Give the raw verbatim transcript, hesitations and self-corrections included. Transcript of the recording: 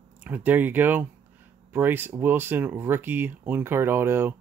But there you go. Bryce Wilson, rookie, on-card auto.